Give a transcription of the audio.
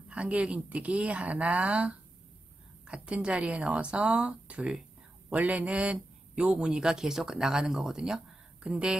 한길긴뜨기 하나, 같은 자리에 넣어서 둘. 원래는 요 무늬가 계속 나가는 거거든요. 근데